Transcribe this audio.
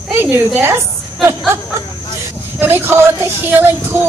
They knew this. And we call it the healing pool.